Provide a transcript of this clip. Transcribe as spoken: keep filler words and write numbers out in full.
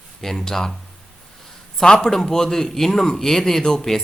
என்றாள். சாப்பிடும்போது இன்னும் ஏதேதோ பேச.